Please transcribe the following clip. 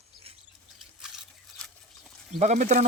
बघा मित्रांनो.